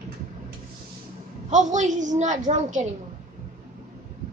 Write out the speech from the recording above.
Hopefully he's not drunk anymore.